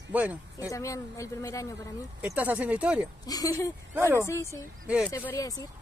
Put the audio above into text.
Bueno. Y también el primer año para mí. ¿Estás haciendo historia? Claro. Bueno, sí, Bien. Se podría decir.